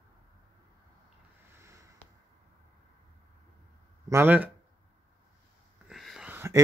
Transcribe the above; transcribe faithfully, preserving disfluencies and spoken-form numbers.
Vale.